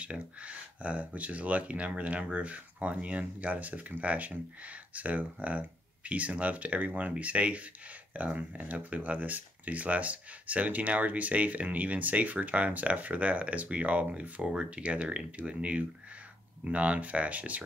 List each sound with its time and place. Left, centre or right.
0.0 s speech: right